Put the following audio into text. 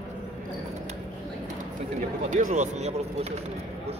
Константин, я подрежу вас, у меня просто больше.